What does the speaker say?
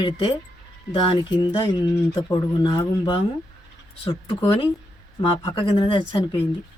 పెడితే దాని కింద ఇంత పొడుగు నాగుంపాము చుట్టుకొని మా పక్క కింద చనిపోయింది.